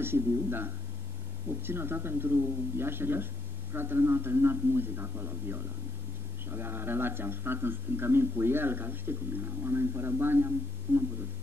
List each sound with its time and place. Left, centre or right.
0.0 s speech: right